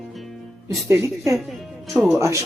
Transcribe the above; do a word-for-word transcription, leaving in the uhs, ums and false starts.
Üstelik de çoğu aşk.